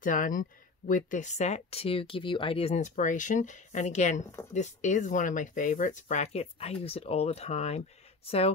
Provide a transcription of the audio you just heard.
done with this set to give you ideas and inspiration. And again, this is one of my favorites, Brackitz. I use it all the time. So